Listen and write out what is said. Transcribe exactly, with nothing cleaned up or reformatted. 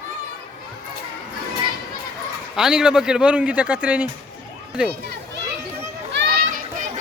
आणि इकडे बकेट भरून घे त्या कचऱ्याने देऊ.